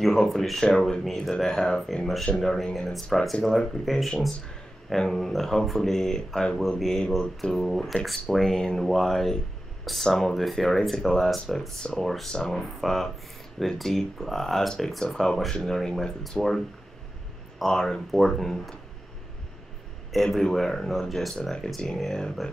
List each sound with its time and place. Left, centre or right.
0.0 s speech: centre
8.5 s speech: centre
10.3 s speech: centre
12.3 s speech: centre
20.1 s speech: centre